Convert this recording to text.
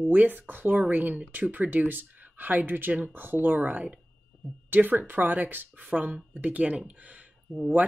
With chlorine to produce hydrogen chloride. Different products from the beginning. What